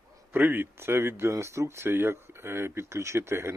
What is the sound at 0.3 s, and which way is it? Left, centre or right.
Speech, right.